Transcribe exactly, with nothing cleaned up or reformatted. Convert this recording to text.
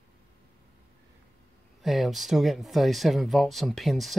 And I'm still getting thirty-seven volts on pin seven.